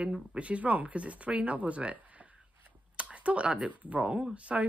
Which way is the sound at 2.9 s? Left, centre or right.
Right.